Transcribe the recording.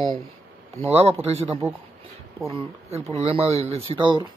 daba potencia tampoco por el problema del excitador.